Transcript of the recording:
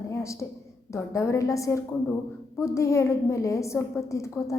ಅಷ್ಟೆ. ದೊಡ್ಡವರೆಲ್ಲ ಸೇರಿಕೊಂಡು ಬುದ್ಧಿ ಹೇಳಿದ ಮೇಲೆ ಸ್ವಲ್ಪ ತಿದ್ಕೋತಾನೆ.